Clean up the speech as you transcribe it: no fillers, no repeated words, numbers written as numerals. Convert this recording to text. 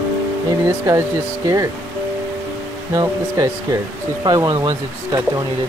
Maybe this guy's just scared. No, this guy's scared. So he's probably one of the ones that just got donated.